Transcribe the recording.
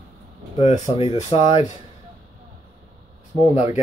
Berths on either side. Small navigation.